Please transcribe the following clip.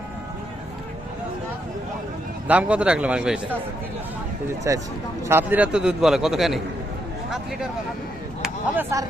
দাম কত রাখলো মানিক ভাই এটা? এই যে চাইছি 7 লিটার তো দুধ বলে, কতখানি? 7 লিটার হবে।